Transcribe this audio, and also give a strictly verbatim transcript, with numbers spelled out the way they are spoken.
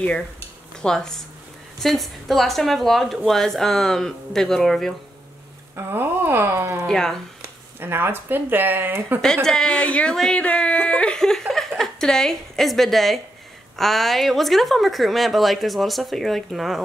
Year plus. Since the last time I vlogged was um Big Little Reveal. Oh. Yeah. And now it's bid day. Bid day, a year later. Today is bid day. I was gonna film recruitment, but like there's a lot of stuff that you're like not